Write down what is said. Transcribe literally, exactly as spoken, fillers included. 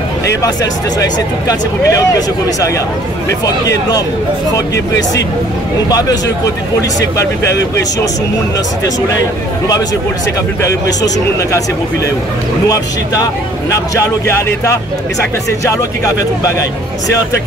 Et pas seul Cité Soleil, c'est tout quartier populaire qui besoin commissariat. Mais faut qu'il y ait norme, faut qu'il y ait principe. Nous pas besoin de côté policier qui va faire répression sur moun dans Cité Soleil. Nous pas besoin de policier qui va faire répression sur moun dans quartier populaire. Nous avons chita, nous avons dialogué à l'État, et ça fait c'est dialogue qui a fait toute bagaille. C'est en tant